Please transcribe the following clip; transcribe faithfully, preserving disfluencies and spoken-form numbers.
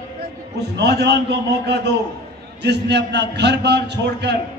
उस नौजवान को मौका दो जिसने अपना घर बार छोड़कर।